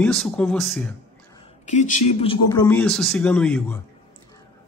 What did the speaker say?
Com você. Que tipo de compromisso, Cigano Igor?